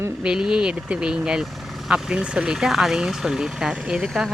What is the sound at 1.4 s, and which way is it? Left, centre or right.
Vehicle, centre.